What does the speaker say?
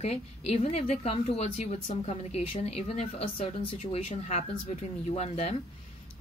Okay, even if they come towards you with some communication, even if a certain situation happens between you and them,